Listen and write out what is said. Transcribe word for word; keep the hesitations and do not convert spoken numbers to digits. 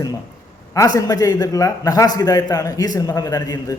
Cinema. ആ cinema ചെയ്തിട്ടുള്ള നഹാസ് ഹിദായത്താണ് ഈ സിനിമ സംവിധാനം ചെയ്യുന്നത്.